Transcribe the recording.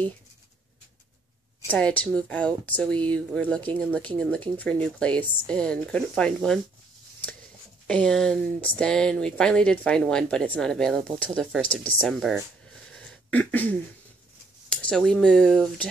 Decided to move out, so we were looking and looking and looking for a new place and couldn't find one. And then we finally did find one, but it's not available till the 1st of December. So we moved.